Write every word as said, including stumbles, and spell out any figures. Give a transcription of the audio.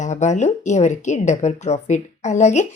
లాభాలు, ఎవరికి double profit. అలాగే.